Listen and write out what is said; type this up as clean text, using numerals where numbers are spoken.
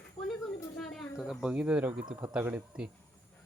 कोणी कोणी फसाडे? तर आता बघितच राहू किती फताकडे आहेत ते.